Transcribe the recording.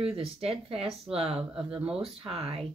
Through the steadfast love of the Most High.